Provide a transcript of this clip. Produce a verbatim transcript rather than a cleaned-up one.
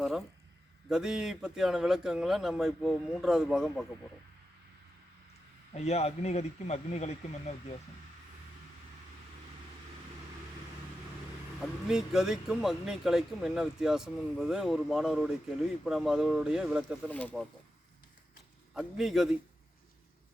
கதி பற்றியான விளக்கங்களை நம்ம இப்போ மூன்றாவது பாகம் பார்க்க போகிறோம். ஐயா, அக்னிகதிக்கும் அக்னிகலைக்கும் என்ன வித்தியாசம்? அக்னி கதிக்கும் அக்னி கலைக்கும் என்ன வித்தியாசம் என்பது ஒரு மாணவருடைய கேள்வி. இப்போ நம்ம அதோடைய விளக்கத்தை நம்ம பார்ப்போம். அக்னி கதி.